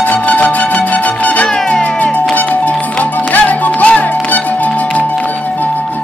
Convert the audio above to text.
(no speech)